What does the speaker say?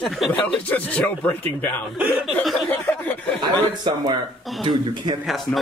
That was just Joe breaking down. I read somewhere, dude, you can't pass no.